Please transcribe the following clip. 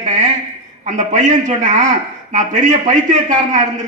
அந்த பையன் சொன்னா, நான் பெரிய பைத்தியக்காரனா இருந்திருக்கேன்.